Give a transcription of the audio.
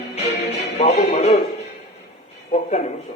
బాబు మనోజ్, ఒక్క నిమిషం.